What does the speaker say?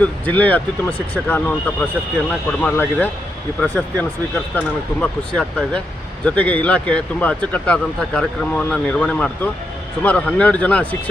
ಜಿಲ್ಲೆಯ ಅತ್ಯುತ್ತಮ ಶಿಕ್ಷಕ ಅನ್ನುವಂಥ ಪ್ರಶಸ್ತಿಯನ್ನು ಕೊಡಮಾಡಲಾಗಿದೆ. ಈ ಪ್ರಶಸ್ತಿಯನ್ನು ಸ್ವೀಕರಿಸ್ತಾ ನನಗೆ ತುಂಬ ಖುಷಿ ಆಗ್ತಾ ಇದೆ. ಜೊತೆಗೆ ಇಲಾಖೆ ತುಂಬ ಅಚ್ಚುಕಟ್ಟಾದಂಥ ಕಾರ್ಯಕ್ರಮವನ್ನು ನಿರ್ವಹಣೆ ಮಾಡ್ತು. ಸುಮಾರು 12 ಜನ ಶಿಕ್ಷಕ.